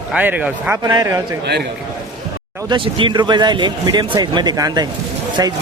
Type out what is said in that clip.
आहेरगावचा. हा पण आहेरगावचा आहे. 1403 रुपये जायले. मीडियम साईजमध्ये कांदा आहे. साईज.